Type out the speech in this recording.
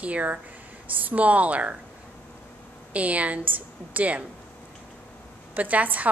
Appear smaller and dim. But that's how